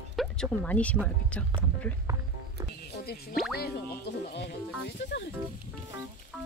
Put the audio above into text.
조금 많이 심어야겠죠, 나무를. 어디 지나네? 맞춰서 나와가지고.